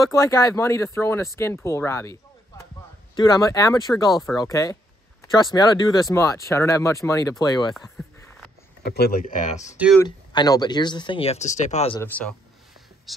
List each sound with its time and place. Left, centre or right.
0.0 s speech: centre
8.8 s speech: left
9.8 s a man's voice: centre
10.0 s speech: centre
12.0 s a man's voice: centre